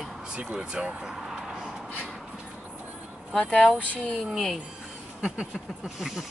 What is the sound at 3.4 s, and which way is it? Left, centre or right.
Speech, left.